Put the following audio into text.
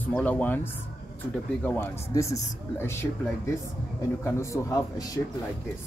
Smaller ones to the bigger ones. This is a shape like this, and you can also have a shape like this.